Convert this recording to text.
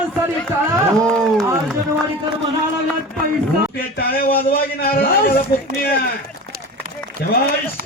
साठी टाळा. अर्जुनवाडीकर म्हणा लागल्यात पैसा. ते टाळ्या वाजवा की नारळ पुतण्या. शाबाश.